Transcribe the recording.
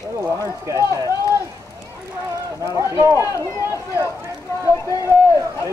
Where are the Lawrence guys at? They're not up here.